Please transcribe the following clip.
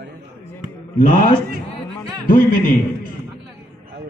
Last 2 minute.